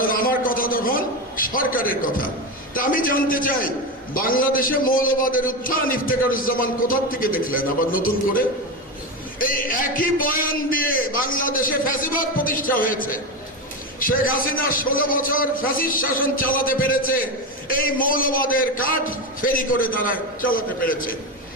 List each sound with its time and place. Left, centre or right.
0.0 s a sound: left
1.4 s a man's voice: left
9.4 s a man's voice: left